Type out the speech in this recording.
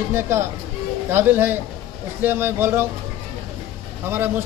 जीतने का काबिल है, इसलिए मैं बोल रहा हूँ हमारा।